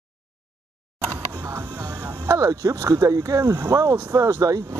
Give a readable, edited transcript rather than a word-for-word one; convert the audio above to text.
Hello Tubes, good day again. Well, it's Thursday.